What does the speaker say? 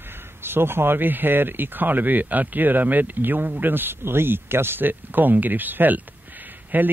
Så har vi här i Karleby att göra med jordens rikaste gånggrifsfält. Här.